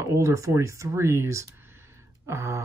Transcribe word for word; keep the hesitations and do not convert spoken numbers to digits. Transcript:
Older forty-threes. Uh,